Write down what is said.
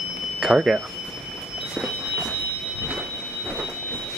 Cargo.